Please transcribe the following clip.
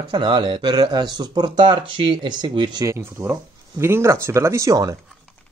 Al canale per supportarci e seguirci in futuro. Vi ringrazio per la visione.